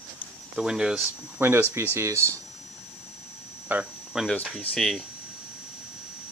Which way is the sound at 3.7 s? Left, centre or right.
Right.